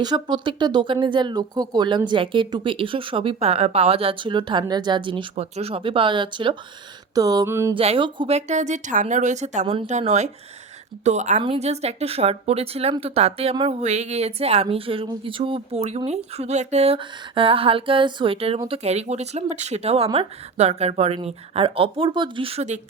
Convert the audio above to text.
এসব প্রত্যেকটা দোকানে যা লক্ষ্য করলাম, জ্যাকেট, টুপি এসব সবই পাওয়া যাচ্ছিলো, ঠান্ডার যা জিনিসপত্র সবই পাওয়া যাচ্ছিলো। তো যাই হোক, খুব একটা যে ঠান্ডা রয়েছে তেমনটা নয়। তো আমি জাস্ট একটা শার্ট পরেছিলাম, তো তাতে আমার হয়ে গিয়েছে। আমি সেরকম কিছু পরিওনি, শুধু একটা হালকা সোয়েটারের মতো ক্যারি করেছিলাম, বাট সেটাও আমার দরকার পড়েনি। আর অপূর্ব দৃশ্য দেখতে।